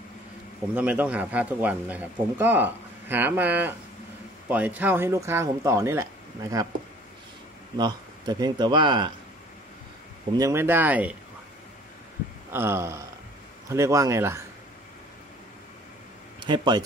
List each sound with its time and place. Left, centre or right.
0.7 s speech: centre
7.7 s speech: centre
10.3 s speech: centre
12.5 s speech: centre
16.3 s speech: centre